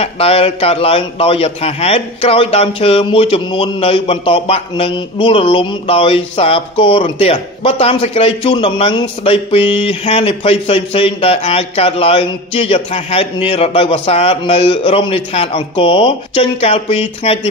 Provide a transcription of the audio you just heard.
ដែលកើតឡើងដោយយថាហេតុ ក្រោយដើមឈើមួយចំនួននៅបន្តបាក់និងដួលរលំដោយសារផ្គររន្ទះ។ បើតាមសេចក្តីជូនដំណឹងស្តីពីហានិភ័យផ្សេងៗដែលអាចកើតឡើងជាយថាហេតុនារដូវវស្សានៅរមណីយដ្ឋានអង្គរ ចេញកាលពីថ្ងៃទី